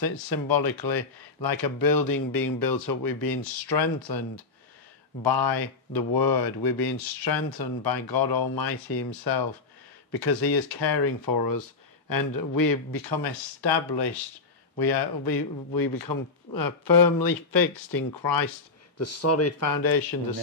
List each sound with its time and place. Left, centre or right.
0.0 s speech: left
5.2 s speech: left
18.9 s speech: left